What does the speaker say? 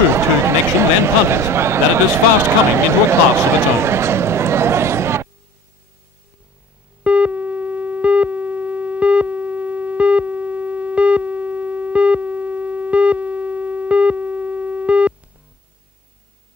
To connections and punters that it is fast coming into a class of its own.